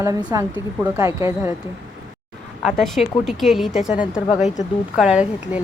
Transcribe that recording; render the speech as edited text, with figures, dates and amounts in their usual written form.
मला मी सांगते की पुढं काय काय झालं ते. आता शेकोटी केली, त्याच्यानंतर बघा इथं दूध काढायला घेतलेलं.